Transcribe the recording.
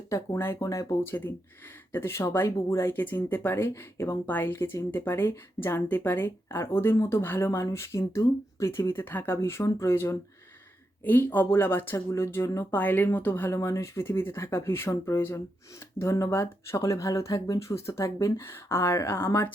প্রত্যেকটা কোনায় কোনায় পৌঁছে দিন, যাতে সবাই বুবুরাইকে চিনতে পারে এবং পায়েলকে চিনতে পারে, জানতে পারে। আর ওদের মতো ভালো মানুষ কিন্তু পৃথিবীতে থাকা ভীষণ প্রয়োজন। এই অবলা বাচ্চাগুলোর জন্য পায়েলের মতো ভালো মানুষ পৃথিবীতে থাকা ভীষণ প্রয়োজন। ধন্যবাদ, সকলে ভালো থাকবেন, সুস্থ থাকবেন। আর আমার